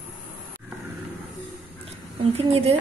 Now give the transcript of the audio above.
നമുക്കിനി ഇത്